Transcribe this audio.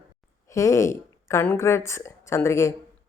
Hey, congrats ചന്ദ്രികേ.